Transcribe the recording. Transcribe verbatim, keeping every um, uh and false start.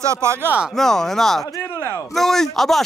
Você vai pagar? Não, Renato. Tá vindo, Léo? Não, hein? Abaixa.